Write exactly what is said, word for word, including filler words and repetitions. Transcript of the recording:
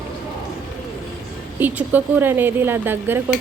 ఈ చుక్కకూర అనేది ఇలా దగ్గరకు.